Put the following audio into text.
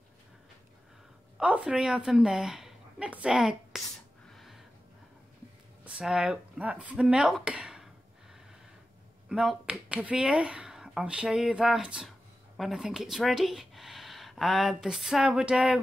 All three of them there. Next eggs. So that's the milk. Milk kefir. I'll show you that when I think it's ready. The sourdough.